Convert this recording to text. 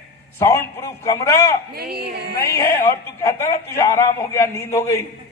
Sound proof कमरा नहीं है। और तू कहता ना तुझे आराम हो गया, नींद हो गई।